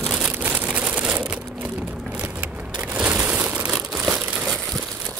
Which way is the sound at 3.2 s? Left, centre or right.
Right.